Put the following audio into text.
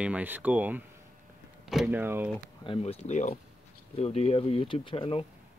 In my school. Right now, I'm with Leo. Leo, do you have a YouTube channel?